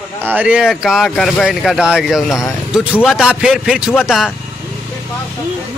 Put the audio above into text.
अरे का करबे इनका डाक जौन है, तू छुआ था फिर छुआ था।